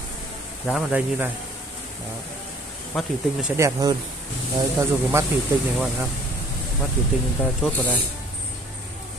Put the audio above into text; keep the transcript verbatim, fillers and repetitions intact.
Dán vào đây như này. Đó. Mắt thủy tinh nó sẽ đẹp hơn. Đây, ta dùng cái mắt thủy tinh này các bạn không? Mắt thủy tinh chúng ta chốt vào đây.